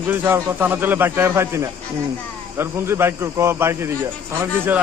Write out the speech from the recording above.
থানা চলে বাইকটা আর পাইতি না। তার ফোন দিয়ে বাইক বাইকে দিকে থানার গেছে।